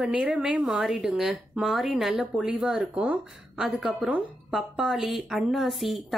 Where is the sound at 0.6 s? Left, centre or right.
Centre.